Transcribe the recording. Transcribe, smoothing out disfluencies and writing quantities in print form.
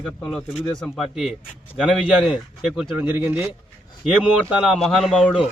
నాయకత్వంలో తెలుగుదేశం పార్టీ ఘన విజయాన్ని చేకూర్చడం జరిగింది. ఏ ముహూర్తాన ఆ మహానుభావుడు.